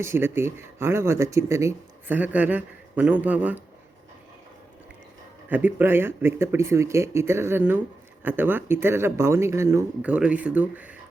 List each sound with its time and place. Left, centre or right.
0.0 s speech: centre
5.5 s speech: centre